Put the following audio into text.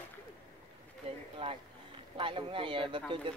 ចេញខ្លាចខ្លាចលំថ្ងៃហើយបើជួយ។